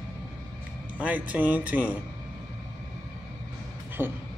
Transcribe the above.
1910.